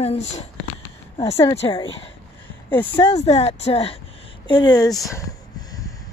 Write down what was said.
Cemetery. It says that it is.